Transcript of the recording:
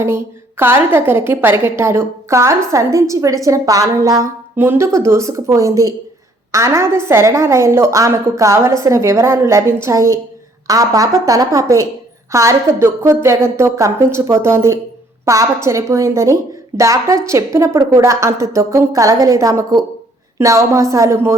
అని కారు దగ్గరికి పరిగెట్టాడు. కారు సంధించి విడిచిన పానంలా ముందుకు దూసుకుపోయింది. అనాథ శరణాలయంలో ఆమెకు కావలసిన వివరాలు లభించాయి. ఆ పాప తన పాపే. హారిక దుఃఖోద్వేగంతో కంపించిపోతోంది. పాప చనిపోయిందని డాక్టర్ చెప్పినప్పుడు కూడా అంత దుఃఖం కలగలేదామెకు. నవమాసాలు.